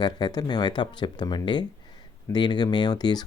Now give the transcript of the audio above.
గారికి అయితే మేమైతే అప్పచెప్తామండి. దీనికి మేము తీసుకు.